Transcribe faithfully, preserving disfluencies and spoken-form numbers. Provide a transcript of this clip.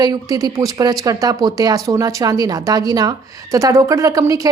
યુક્તિથી પૂછપરછ કરતા પોતે આ સોના ચાંદીના દાગીના તથા રોકડ રકમની.